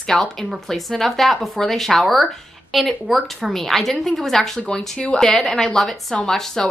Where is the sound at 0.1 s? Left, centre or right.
Centre.